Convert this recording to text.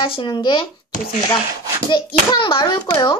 하시는 게 좋습니다. 네, 이상 마루였고요.